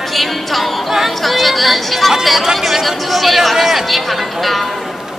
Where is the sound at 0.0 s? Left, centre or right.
Centre.